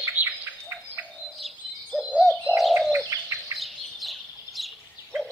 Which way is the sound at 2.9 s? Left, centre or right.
Right.